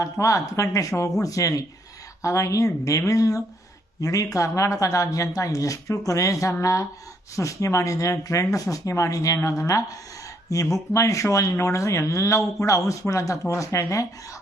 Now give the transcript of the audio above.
ಅಥವಾ 10 ಗಂಟೆ ಶೋಗೂ ಸೇರಿ. ಹಾಗಾಗಿ ಡೆವಿಲ್ ಇಡೀ ಕರ್ನಾಟಕದಾದ್ಯಂತ ಎಷ್ಟು ಕ್ರೇಜನ್ನು ಸೃಷ್ಟಿ ಮಾಡಿದೆ, ಟ್ರೆಂಡ್ ಸೃಷ್ಟಿ ಮಾಡಿದೆ ಅನ್ನೋದನ್ನು ಈ ಬುಕ್ ಮೈ ಶೋ ಅಲ್ಲಿ ನೋಡಿದ್ರೆ ಎಲ್ಲವೂ ಕೂಡ ಹೌಸ್ಫುಲ್ ಅಂತ ತೋರಿಸ್ತಾ ಇದೆ.